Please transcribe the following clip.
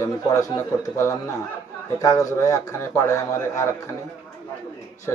আমি পড়াশোনা করতে পারলাম না, এই কাগজ রয়ে একখানে পাড়ায় আমার আর একখানে।